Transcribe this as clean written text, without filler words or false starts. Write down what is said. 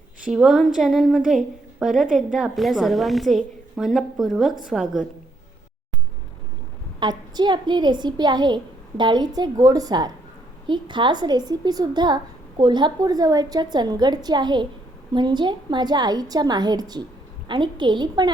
शिवोहम चॅनलमध्ये परत एकदा आपल्या सर्वांचे मनपूर्वक स्वागत. आजची आपली रेसिपी आहे डाळीचे गोड सार. ही खास रेसिपीसुद्धा कोल्हापूरजवळच्या चंदगडची आहे, म्हणजे माझ्या आईच्या माहेरची, आणि केली पण.